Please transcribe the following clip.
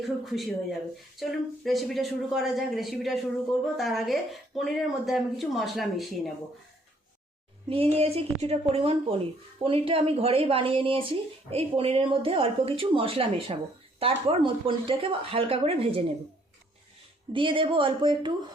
খুব খুশি হয়ে যাবে। চলুন রেসিপিটা শুরু করা যাক। রেসিপিটা শুরু করব, তার আগে পনিরের মধ্যে আমি কিছু মশলা মিশিয়ে নেব। নিয়ে নিয়েছি কিছুটা পরিমাণ পনির। পনিরটা আমি ঘরেই বানিয়ে নিয়েছি। এই পনিরের মধ্যে অল্প কিছু মশলা মেশাবো, তারপর পনিরটাকে হালকা করে ভেজে নেব। দিয়ে দেবো অল্প একটু।